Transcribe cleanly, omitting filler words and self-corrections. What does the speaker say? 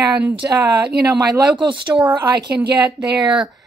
And, you know, my local store, I can get their